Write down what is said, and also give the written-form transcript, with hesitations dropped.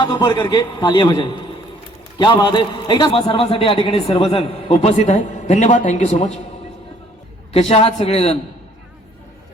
हात ऊपर करके तालियां बजाए. क्या बात है! एकदा सर्वांसाठी या ठिकाणी सर्वजण उपस्थित आहे. धन्यवाद, thank you so much. कसे आहात सगळेजण?